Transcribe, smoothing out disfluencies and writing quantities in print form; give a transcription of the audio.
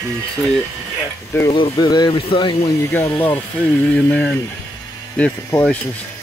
You can see it. You have to do a little bit of everything when you got a lot of food in there in different places.